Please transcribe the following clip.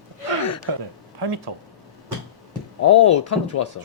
네, 8m. 어우, 탄도 좋았어.